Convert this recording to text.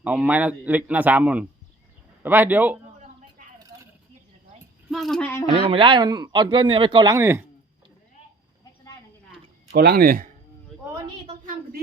เอาไม้หน้าเหล็กหน้าสามมัน ไปเดี๋ยว มาทำไม อันนี้ก็ไม่ได้มันอ่อนเกินเนี่ยไปเกาหลังนี่ เกาหลังนี่ โอ้นี่ต้องทำ